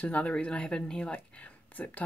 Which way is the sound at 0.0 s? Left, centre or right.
Left.